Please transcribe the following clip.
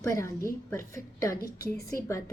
ಸೂಪರಾಗಿ ಪರ್ಫೆಕ್ಟಾಗಿ ಕೇಸರಿ ಬಾತ್.